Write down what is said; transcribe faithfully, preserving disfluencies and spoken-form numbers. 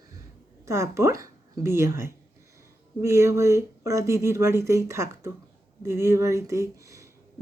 তারপর বিয়ে হয়। বিয়ে হয়ে ওরা দিদির বাড়িতেই থাকতো, দিদির বাড়িতেই।